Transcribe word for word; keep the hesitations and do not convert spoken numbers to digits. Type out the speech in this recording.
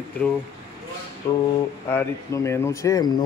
મિત્રો, તો આ રીતનું મેનુ છે એમનું.